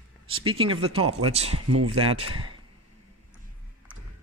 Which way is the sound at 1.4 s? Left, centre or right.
Right.